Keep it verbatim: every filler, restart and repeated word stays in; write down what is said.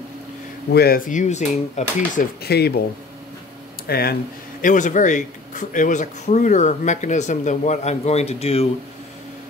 With using a piece of cable, and it was a very, it was a cruder mechanism than what I'm going to do.